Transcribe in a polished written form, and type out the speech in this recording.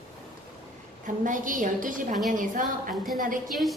단말기 12시 방향에서 안테나를 끼울 수